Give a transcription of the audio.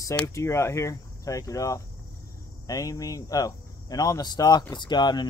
Safety right here, take it off. Aiming, oh, and on the stock it's got an